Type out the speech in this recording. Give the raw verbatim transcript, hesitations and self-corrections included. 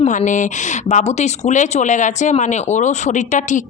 মানে বাবু তো স্কুলে চলে গেছে, মানে ওরও শরীরটা ঠিক।